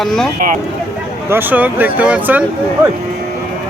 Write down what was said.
দর্শক দেখতে পাচ্ছেন।